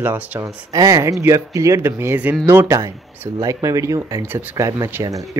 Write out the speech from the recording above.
Last chance. And you have cleared the maze in no time. So like my video and subscribe my channel.